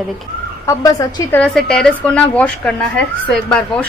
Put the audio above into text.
देखिए अब बस अच्छी तरह से टेरेस को ना वॉश करना है। सो एक बार वॉश।